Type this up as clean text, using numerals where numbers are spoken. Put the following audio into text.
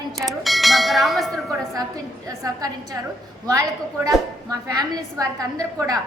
మా గ్రామస్తులు కూడా సహకరించారు. వాళ్ళకు కూడా మా ఫ్యామిలీస్ వారికి అందరూ కూడా.